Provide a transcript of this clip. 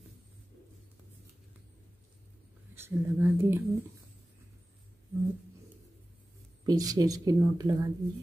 ऐसे लगा दिए हमने, पीछे इसकी नोट लगा दीजिए।